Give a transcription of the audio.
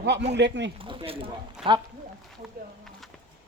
พาะมงเหล็กนี่ ครับ